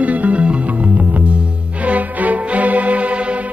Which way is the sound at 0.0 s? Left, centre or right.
Right.